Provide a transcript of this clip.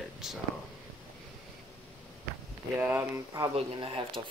So yeah, I'm probably gonna have to